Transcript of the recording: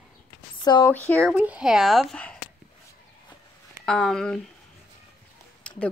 So here we have the